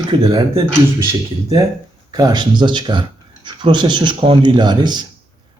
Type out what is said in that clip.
Küreler de düz bir şekilde karşımıza çıkar. Şu processus condylaris.